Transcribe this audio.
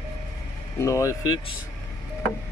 No fix.